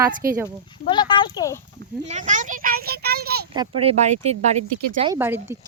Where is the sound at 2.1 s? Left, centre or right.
Right.